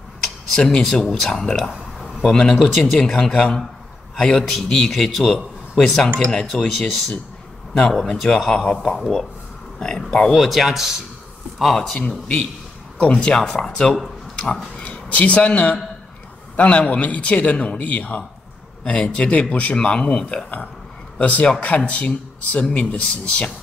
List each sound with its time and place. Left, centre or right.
0.6 s speech: centre
6.6 s speech: centre
9.8 s speech: centre
12.0 s a man's voice: centre
14.3 s a sound: centre
14.9 s a man's voice: left